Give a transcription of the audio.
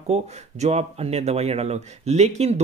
आपको जो आप अन्य दवाइयाँ डालोगे। लेकिन।